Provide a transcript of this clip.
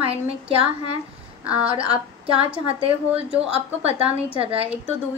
Mind में क्या है और आप क्या चाहते हो जो आपको पता नहीं चल रहा है। एक तो।